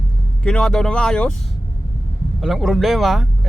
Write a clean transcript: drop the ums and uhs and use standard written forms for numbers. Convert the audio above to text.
Kinuha daw na maayos. Walang problema.